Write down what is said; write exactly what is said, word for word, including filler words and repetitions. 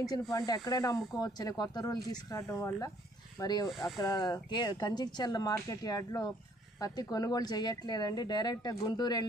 పంట ఎక్కడైనా అమ్ముకోవచ్చని కొత్త రూల్ తీసుకురావడం వల్ల మరి అక్కడ కే కంచికచర్ల మార్కెట్ యార్డ్లో పత్తి కొనుగోలు చేయట్లేదండి. డైరెక్ట్ గుంటూరు వెళ్ళి.